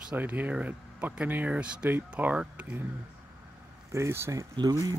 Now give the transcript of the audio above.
Site here at Buccaneer State Park in Bay St. Louis,